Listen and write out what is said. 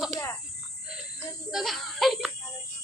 তো।